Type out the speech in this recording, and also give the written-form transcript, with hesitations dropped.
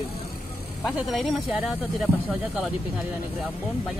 Pak, setelah ini masih ada atau tidak, Pak? Soalnya kalau di Pengadilan Negeri Ambon banyak.